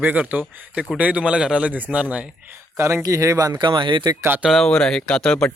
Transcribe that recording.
उभे करतो ते कुठेही तुम्हाला घराला दिसणार नाही, कारण की हे बांधकाम आहे ते कातळावर आहे, कातळपट्टी.